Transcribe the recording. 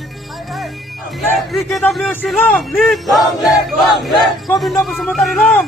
PKWC long live! Long live, long live! Gobinda Basumatary long.